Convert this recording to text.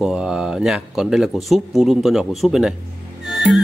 Của nhạc, còn đây là của sub, volume to nhỏ của sub bên này.